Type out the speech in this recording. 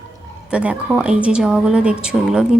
তো দেখো এই যে জবাগুলো দেখছো, এগুলো কিন্তু।